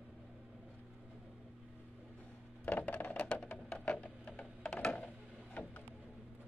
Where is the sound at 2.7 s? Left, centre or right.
Left.